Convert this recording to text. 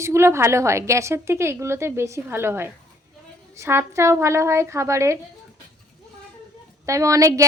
জিনিসগুলো ভালো হয়, গ্যাসের থেকে এগুলোতে বেশি ভালো হয়, স্বাদটাও ভালো হয় খাবারের। তাই আমি অনেক।